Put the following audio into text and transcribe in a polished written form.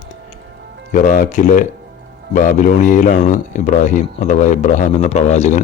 ഇറാഖിലെ ബാബിലോണിയയിലാണ് ഇബ്രാഹിം അഥവാ എബ്രഹാം എന്ന പ്രവാചകൻ.